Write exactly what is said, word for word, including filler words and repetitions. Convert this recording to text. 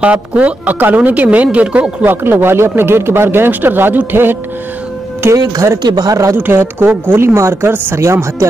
आपको कॉलोनी के main gate को उखड़वाकर लगवा लिया अपने गेट के बाहर। गैंगस्टर राजू ठेहट के घर के बाहर राजू ठेहट को गोली मारकर सरेआम हत्या।